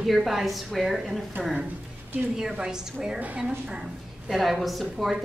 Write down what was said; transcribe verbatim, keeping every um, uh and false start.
Hereby swear and affirm Do hereby swear and affirm that I will support.